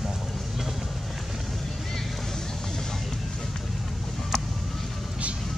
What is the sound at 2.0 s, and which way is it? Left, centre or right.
Boat, centre.